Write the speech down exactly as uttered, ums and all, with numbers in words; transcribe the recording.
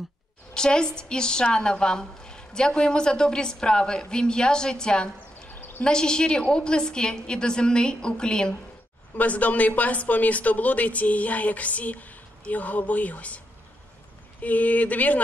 Честь і шана вам! Дякуємо за добрі справи в ім'я життя. Наші щирі оплески і доземний уклін. Бездомний пес по місту блудить, і я, як всі, його боюсь. І двір.